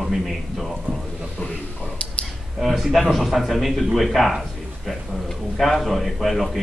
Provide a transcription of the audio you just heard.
Rifornimento dell'autoveicolo. Si danno sostanzialmente due casi, cioè, un caso è quello che